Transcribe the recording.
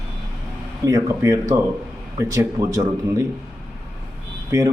మీ యొక్క పేరుతో ప్రత్యేక పూజ జరుగుతుంది. పేరు.